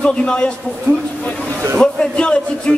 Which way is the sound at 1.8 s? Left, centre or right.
Centre.